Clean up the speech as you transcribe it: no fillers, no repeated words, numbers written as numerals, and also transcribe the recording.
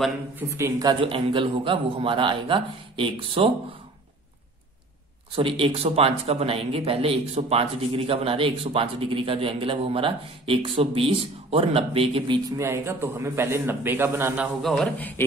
115 का जो एंगल होगा वो हमारा आएगा 105 का बनाएंगे, पहले 105 डिग्री का बना रहे, 105 डिग्री का जो एंगल है वो हमारा 120 और 90 के बीच में आएगा, तो हमें पहले 90 का बनाना होगा और